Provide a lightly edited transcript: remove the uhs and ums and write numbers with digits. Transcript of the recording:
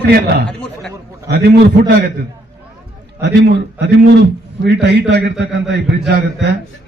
ಅಲ್ಲ, 13 ಫುಟ್ ಆಗುತ್ತೆ. 13 feet height ಆಗಿರ್ತಕ್ಕಂಥ ಈ ಬ್ರಿಡ್ಜ್ ಆಗುತ್ತೆ.